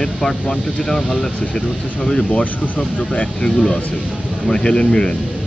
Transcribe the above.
part ওয়ানটা যেটা আমার ভালো লাগছে সেটা হচ্ছে সবাই যে বয়স্ক সব যত অ্যাক্টরগুলো আছে, তোমার হেলেন মিরেন,